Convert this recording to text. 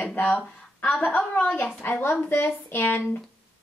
Though. But overall, yes, I loved this, and